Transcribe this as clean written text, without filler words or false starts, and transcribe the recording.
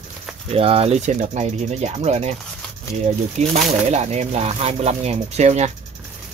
Thì Lisen đợt này thì nó giảm rồi anh em. Thì dự kiến bán lẻ là anh em là 25.000 một sale nha.